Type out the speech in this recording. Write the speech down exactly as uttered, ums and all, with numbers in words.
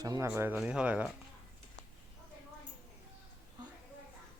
น้ำหนักอะไรตอนนี้เท่าไหร่แล้ว